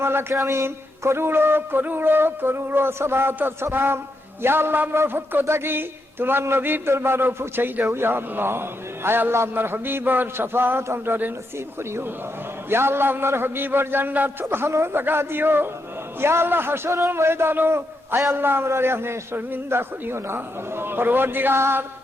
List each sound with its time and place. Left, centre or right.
0.0 s a man's voice: right
12.7 s a man's voice: right